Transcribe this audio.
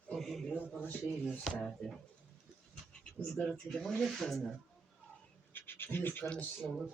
O gün biraz bana şeyi gösterdi. Izgara teli var ya fırının. Yufkanın üstüne onu.